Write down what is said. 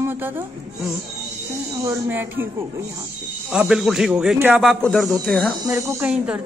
होता था और मैं ठीक हो गई यहाँ से। आप बिल्कुल ठीक हो गए। क्या अब आपको दर्द होते हैं? मेरे को कहीं दर्द।